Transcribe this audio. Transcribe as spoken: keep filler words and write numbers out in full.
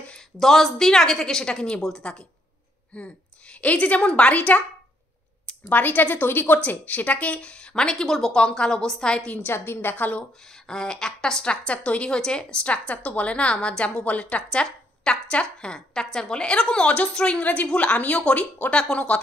দশ দিন আগে থেকে সেটাকে নিয়ে বলতে থাকে। হুম, এই যে যেমন বাড়িটা বাড়িটা যে তৈরি করছে সেটাকে মানে কি বলবো, কঙ্কাল অবস্থায় তিন চার দিন দেখালো, একটা স্ট্রাকচার তৈরি হয়েছে, স্ট্রাকচার তো বলে না, আমার জাম্বু বলে ট্রাকচার, টাকচার, হ্যাঁ টাকচার বলে। এরকম অজস্র ইংরাজি ভুল আমিও করি, ওটা কোনো কথা।